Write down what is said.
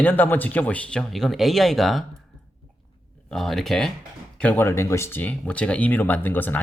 내년도 한번 지켜보시죠. 이건 AI가 이렇게 결과를 낸 것이지 뭐 제가 임의로 만든 것은.